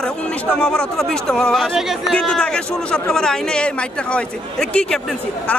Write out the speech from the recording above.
19তম over অথবা 20তম over আসে, কিন্তু তাকে 16-17 ওভার আইনে এই মাইকটা খাওয়াইছে। এটা কি ক্যাপ্টেন্সি? আর